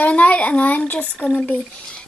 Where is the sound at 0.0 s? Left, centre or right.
Left.